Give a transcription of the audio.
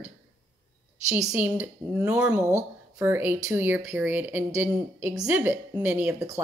She seemed normal for a 2-year period and didn't exhibit many of the